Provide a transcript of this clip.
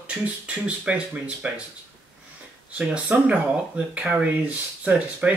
Two Space Marine spaces. So your Thunderhawk that carries 30 Space